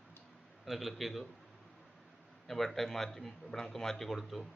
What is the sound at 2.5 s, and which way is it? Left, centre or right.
Speech, centre.